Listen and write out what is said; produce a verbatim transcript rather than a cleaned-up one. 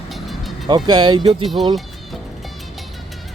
Okay, beautiful.